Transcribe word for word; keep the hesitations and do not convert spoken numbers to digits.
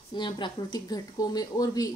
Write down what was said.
प्राकृतिक घटकों में और भी।